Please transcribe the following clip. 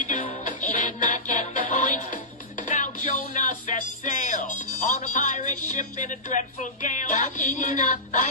He did not get the point. Now Jonah set sail on a pirate ship in a dreadful gale. Got eaten up by